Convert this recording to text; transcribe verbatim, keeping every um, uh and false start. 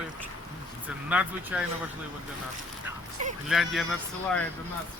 Це надзвичайно важливо для нас. Фінляндія надсилає до нас.